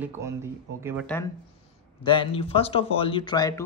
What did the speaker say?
Click on the OK button. Then you first of all you try to